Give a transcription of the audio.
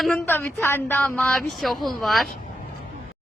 Yanında bir tane daha mavi okul var.